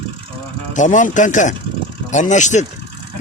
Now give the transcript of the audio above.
Tamam kanka. Anlaştık.